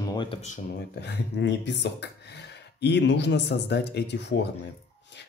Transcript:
Это пшено, это не песок. И нужно создать эти формы.